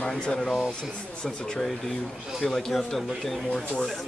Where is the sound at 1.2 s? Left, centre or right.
Left.